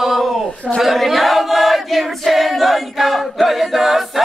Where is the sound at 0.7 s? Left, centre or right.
Centre.